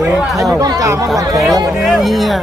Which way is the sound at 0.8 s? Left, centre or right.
Right.